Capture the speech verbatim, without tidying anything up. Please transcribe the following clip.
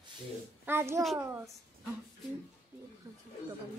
Adiós.